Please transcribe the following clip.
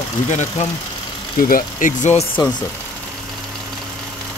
We're gonna come to the exhaust sensor.